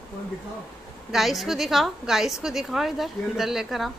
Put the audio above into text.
Guys को दिखाओ, guys को दिखाओ, इधर इधर लेकर आओ।